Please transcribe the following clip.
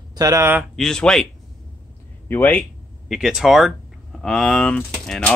Ta-da! You just wait. You wait. It gets hard. And